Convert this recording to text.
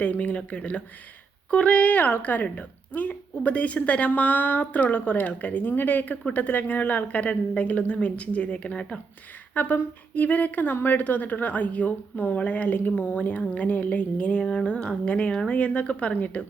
ടൈമിങ്ങിലൊക്കെ ഉണ്ടല്ലോ കുറേ ആൾക്കാരുണ്ട് ഈ ഉപദേശം തരാൻ മാത്രമുള്ള കുറേ ആൾക്കാർ. നിങ്ങളുടെയൊക്കെ കൂട്ടത്തിൽ അങ്ങനെയുള്ള ആൾക്കാരുണ്ടെങ്കിലൊന്ന് മെൻഷൻ ചെയ്തേക്കണം കേട്ടോ. അപ്പം ഇവരൊക്കെ നമ്മുടെ അടുത്ത് വന്നിട്ടുള്ള അയ്യോ മോളെ അല്ലെങ്കിൽ മോനെ അങ്ങനെയല്ല ഇങ്ങനെയാണ് അങ്ങനെയാണ് എന്നൊക്കെ പറഞ്ഞിട്ട്.